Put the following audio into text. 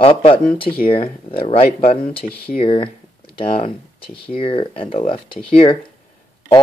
Up button to here, the right button to here, down to here, and the left to here.